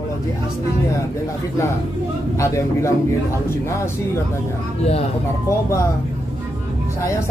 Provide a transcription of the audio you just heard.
Kronologi aslinya, dia nggak fitnah. Ada yang bilang dia halusinasi katanya, atau narkoba. Saya.